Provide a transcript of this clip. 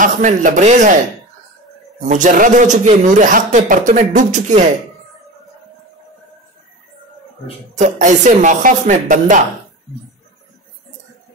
हक में लबरेज है, मुजर्रद हो चुकी है, नूर हक के परतों में डूब चुकी है। तो ऐसे मौक़िफ़ में बंदा।